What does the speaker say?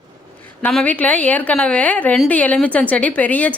நம்ம வீட்டில் ஏற்கனவே 2 எலுமிச்சம் செடி பெரிய